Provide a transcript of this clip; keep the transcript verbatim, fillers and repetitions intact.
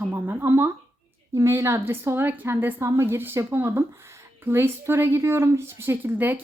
Tamamen ama e-mail adresi olarak kendi hesabıma giriş yapamadım. Play Store'a giriyorum. Hiçbir şekilde.